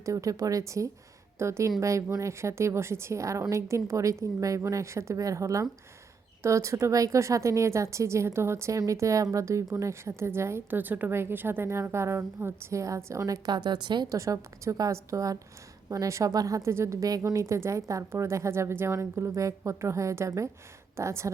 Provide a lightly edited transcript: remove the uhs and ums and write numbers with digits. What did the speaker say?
উঠে পড়েছি। তো তিন ভাই বোন একসাথেই বসেছি, আর অনেক দিন পরেই তিন ভাই বোন একসাথে বের হলাম। তো ছোটো ভাইকেও সাথে নিয়ে যাচ্ছি, যেহেতু হচ্ছে এমনিতে আমরা দুই বোন একসাথে যাই। তো ছোটো ভাইকে সাথে নেওয়ার কারণ হচ্ছে আজ অনেক কাজ আছে, তো সব কিছু কাজ তো আর মানে সবার হাতে যদি ব্যাগও নিতে যাই তারপরে দেখা যাবে যে অনেকগুলো ব্যাগপত্র হয়ে যাবে। তাছাড়া।